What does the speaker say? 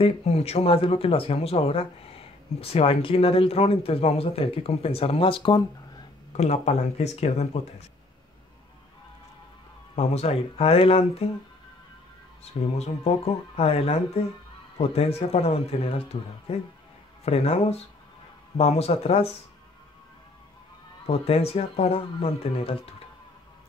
Mucho más de lo que lo hacíamos ahora. Se va a inclinar el dron, entonces vamos a tener que compensar más con la palanca izquierda en potencia. Vamos a ir adelante, subimos un poco, adelante, potencia para mantener altura, ¿ok? Frenamos, vamos atrás, potencia para mantener altura.